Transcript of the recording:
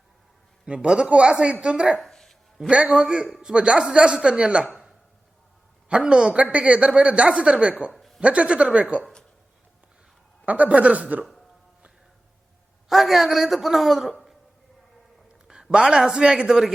ನೀವು ಬದುಕುವ ಆಸೆ ಇತ್ತು ಅಂದರೆ ಬೇಗ ಹೋಗಿ ಸ್ವಲ್ಪ ಜಾಸ್ತಿ ಜಾಸ್ತಿ ತನ್ನಿ ಅಲ್ಲ, ಹಣ್ಣು ಕಟ್ಟಿಗೆ ದರ್ಬೇರೆ ಜಾಸ್ತಿ ತರಬೇಕು, ಹೆಚ್ಚು ಹೆಚ್ಚು ತರಬೇಕು ಅಂತ ಬೆದರಿಸಿದ್ರು. ಹಾಗೆ ಆಗಲಿ ಅಂತ ಪುನಃ ಹೋದರು. ಭಾಳ ಹಸಿವೆಯಾಗಿದ್ದವರಿಗೆ.